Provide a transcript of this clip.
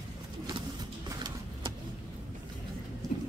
(no speech)